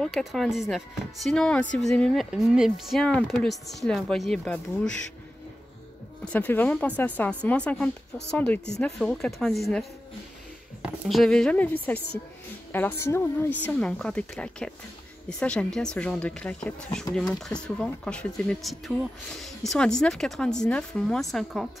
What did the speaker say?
99. Sinon, hein, si vous aimez bien un peu le style, vous voyez, babouche, ça me fait vraiment penser à ça. C'est moins 50% de 19,99 €. J'avais jamais vu celle-ci. Alors sinon, non, ici, on a encore des claquettes. Et ça, j'aime bien ce genre de claquettes. Je vous les montrais souvent quand je faisais mes petits tours. Ils sont à 19,99 €, moins 50.